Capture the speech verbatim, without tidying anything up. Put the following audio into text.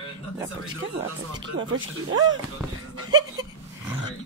Łapeczka, łapeczki, łapeczki. A!